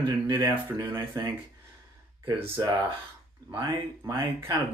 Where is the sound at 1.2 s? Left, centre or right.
Right.